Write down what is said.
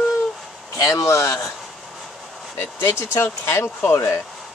Camera. The digital camcorder.